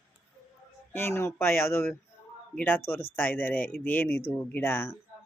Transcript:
ಏನಪ್ಪ, ಯಾವುದೋ ಗಿಡ ತೋರಿಸ್ತಾ ಇದ್ದಾರೆ. ಇದೇನಿದು ಗಿಡ?